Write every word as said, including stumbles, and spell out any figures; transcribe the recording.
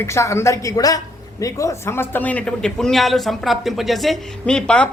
భిక్ష అందరికీ కూడా మీకు సమస్తమైనటువంటి పుణ్యాలు సంప్రాప్తింపజేసి మీ పాప.